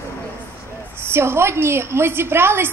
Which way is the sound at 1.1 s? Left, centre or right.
Right.